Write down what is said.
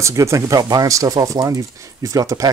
That's a good thing about buying stuff offline. You've got the